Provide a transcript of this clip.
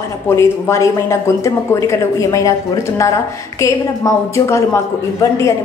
పోలేదు. వారేమైనా గొంతెమ్మ కోరికలు ఏమైనా కోరుతున్నారా? కేవలం మా ఉద్యోగాలు మాకు ఇవ్వండి అని.